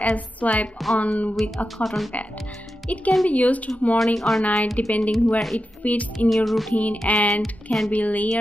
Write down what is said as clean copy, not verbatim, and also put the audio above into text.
As swipe on with a cotton pad. It can be used morning or night depending where it fits in your routine and can be layered.